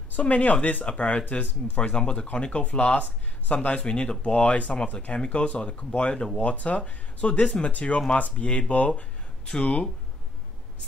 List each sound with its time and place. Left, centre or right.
0.1 s speech: left
4.2 s speech: left